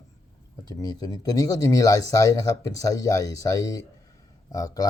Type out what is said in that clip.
ก็จะมีตัวนี้ก็จะมีหลายไซส์นะครับ เป็นไซส์ใหญ่ไซส์ กล